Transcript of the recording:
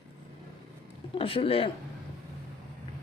আসলে।